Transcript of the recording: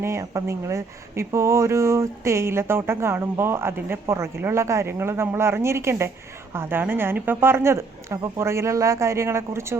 അപ്പം നിങ്ങൾ ഇപ്പോൾ ഒരു തേയിലത്തോട്ടം കാണുമ്പോൾ അതിന്റെ പുറകിലുള്ള കാര്യങ്ങൾ നമ്മൾ അറിഞ്ഞിരിക്കണ്ടേ? അതാണ് ഞാനിപ്പോൾ പറഞ്ഞത്. അപ്പോൾ പുറകിലുള്ള കാര്യങ്ങളെക്കുറിച്ച്.